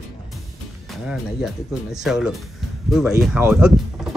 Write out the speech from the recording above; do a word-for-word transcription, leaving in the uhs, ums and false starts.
À, nãy giờ Tuyết Cương đã sơ lược quý vị hồi ức.